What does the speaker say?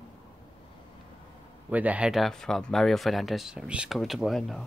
With a header from Mario Fernandes. I'm just coming to mine now.